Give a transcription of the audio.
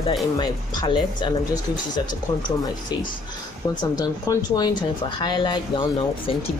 That in my palette, and I'm just going to use that to contour my face. Once I'm done contouring, time for highlight. Y'all know Fenty.